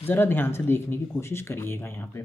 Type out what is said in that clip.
ज़रा ध्यान से देखने की कोशिश करिएगा यहाँ पे।